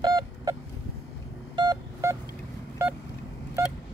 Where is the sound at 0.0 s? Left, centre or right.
Centre.